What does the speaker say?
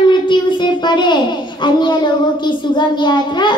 मृत्यु से परे अन्य लोगों की सुगम यात्रा।